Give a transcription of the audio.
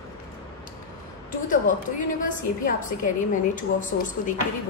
Do the work. तो universe ये भी आपसे कह रही है, मैंने two of swords को देख के।